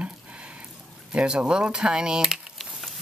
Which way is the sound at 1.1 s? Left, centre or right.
Centre.